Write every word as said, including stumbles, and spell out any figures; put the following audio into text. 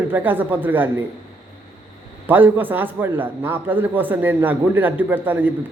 ప్రకాశం పంతులు గారిని. పదవి కోసం ఆశపడలా, నా ప్రజల కోసం నేను నా గుండెని అడ్డు పెడతానని చెప్పి.